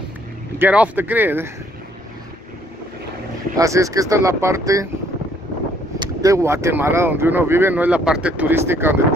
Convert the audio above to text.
Get off the grid. Así es que esta es la parte de Guatemala donde uno vive, no es la parte turística donde